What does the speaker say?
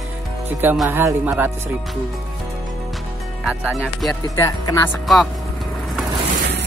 Juga mahal 500.000. Kacanya biar tidak kena sekok.